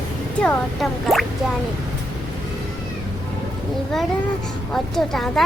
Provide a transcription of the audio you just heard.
ഒറ്റ ഓട്ടം കളിക്കാൻ. ഇവിടെ ഒറ്റ ഓട്ടം. അതാ.